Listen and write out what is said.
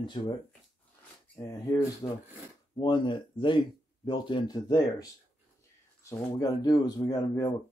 Into it, and here's the one that they built into theirs. So what we got to do is we got to be able to